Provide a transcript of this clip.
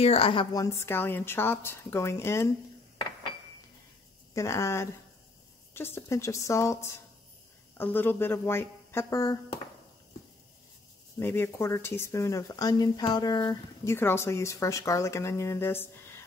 Here I have one scallion chopped going in. I'm gonna add just a pinch of salt, a little bit of white pepper, maybe a quarter teaspoon of onion powder. You could also use fresh garlic and onion in this.